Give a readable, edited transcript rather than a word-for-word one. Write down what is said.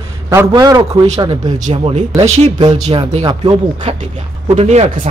နောက်တစ်ပွဲကတော့ Croatia နဲ့ Belgium ပေါ့လေ။လက်ရှိ Belgium အသင်းကပြောဖို့ခက်တယ်ဗျ။ဟိုတနေ့ကကစ